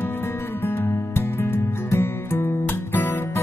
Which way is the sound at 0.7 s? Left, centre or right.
Left.